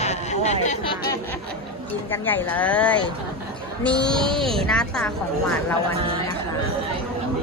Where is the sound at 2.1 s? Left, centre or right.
Centre.